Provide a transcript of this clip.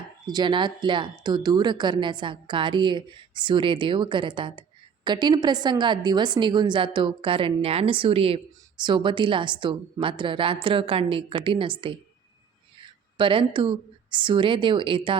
जनातल्या तो दूर करण्याचा कार्य सूर्यदेव करतात. कठीण प्रसंगात दिवस निघून जातो, कारण ज्ञानसूर्य सोबतीला असतो. मात्र रात्र काढणे कठीण असते. परंतु सूर्यदेव येतात.